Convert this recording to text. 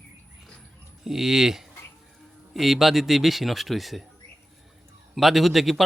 এই বাদিতেই বেশি নষ্ট হয়েছে। বাদি হুদ্দে কি?